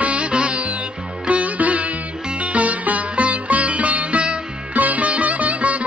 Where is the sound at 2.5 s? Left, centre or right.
Right.